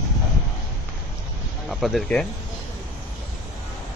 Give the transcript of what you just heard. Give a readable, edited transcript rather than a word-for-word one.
আপনাদেরকে।